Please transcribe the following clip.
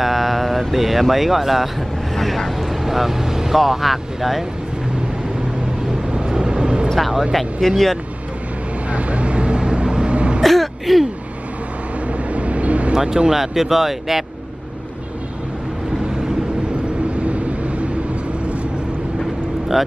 Để mấy gọi là cỏ hạc gì đấy, tạo cái cảnh thiên nhiên. Nói chung là tuyệt vời, đẹp.